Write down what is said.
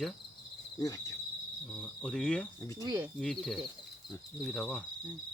여기 할게요. 어디 위에? 밑에. 위에. 밑에. 여기다가. 응.